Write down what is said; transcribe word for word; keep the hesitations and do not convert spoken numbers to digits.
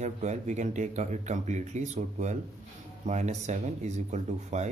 Have twelve, we can take it completely. So twelve minus seven is equal to five.